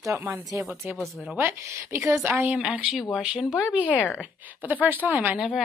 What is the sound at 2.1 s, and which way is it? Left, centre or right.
Speech, right.